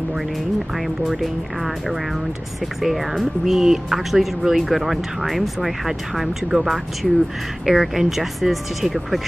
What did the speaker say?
Morning. I am boarding at around 6 a.m. We actually did really good on time, so I had time to go back to Eric and Jess's to take a quick